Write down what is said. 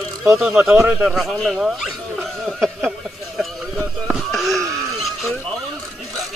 Putos motores de Rajón de Mar.